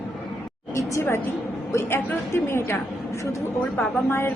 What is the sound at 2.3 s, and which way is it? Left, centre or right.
Speech, left.